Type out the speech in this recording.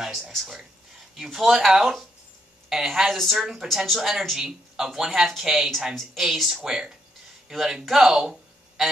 Minus x squared. You pull it out, and it has a certain potential energy of 1/2 k times a squared. You let it go, and